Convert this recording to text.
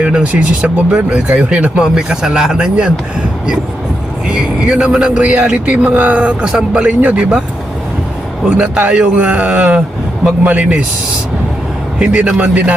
Ng sisi sa gobyerno, eh kayo rin naman may kasalanan yan. Yun naman ang reality, mga kasampalin nyo, di ba? Huwag na tayong magmalinis. Hindi naman din.